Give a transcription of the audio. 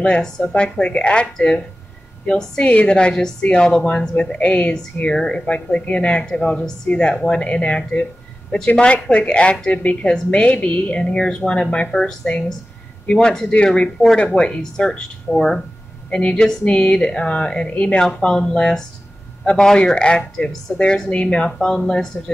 List. So if I click active, you'll see that I just see all the ones with A's here. If I click inactive, I'll just see that one inactive. But you might click active because maybe, and here's one of my first things, you want to do a report of what you searched for, and you just need an email phone list of all your actives. So there's an email phone list of